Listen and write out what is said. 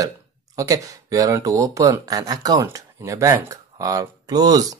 Okay, we are going to open an account in a bank or close.